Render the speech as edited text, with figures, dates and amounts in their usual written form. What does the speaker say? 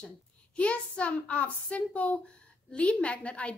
Here's some of simple lead magnet I